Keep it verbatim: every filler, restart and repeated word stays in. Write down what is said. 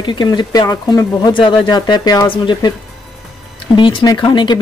क्योंकि मुझे आँखों में बहुत ज़्यादा जाता है प्याज, मुझे फिर बीच में खाने के।